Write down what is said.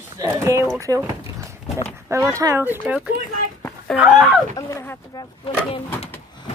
Be able to. Because my one tire broke. And I'm gonna have to drive with one hand.